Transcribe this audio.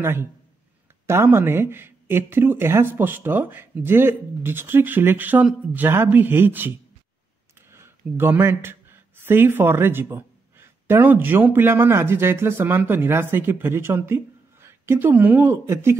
ନାହିଁ। ତା ମାନେ ଏଥିରୁ ଏହା ସ୍ପଷ୍ଟ ଯେ ଡିଷ୍ଟ୍ରିକ୍ଟ ସିଲେକ୍ସନ୍ ଯାହା ବି ହେଇଛି, ଗଭର୍ଣ୍ଣମେଣ୍ଟ ସେଇ ଫରରେ ଯିବ। ତେଣୁ ଯେଉଁ ପିଲାମାନେ ଆଜି ଯାଇଥିଲେ, ସେମାନେ ତ ନିରାଶ ହେଇକି ଫେରିଛନ୍ତି। କିନ୍ତୁ ମୁଁ ଏତିକି।